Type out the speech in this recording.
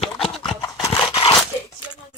너무한 것 같아. 지연이.